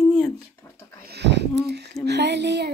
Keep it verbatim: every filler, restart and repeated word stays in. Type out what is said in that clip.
Нет. Portocaliu. Hai, Leia.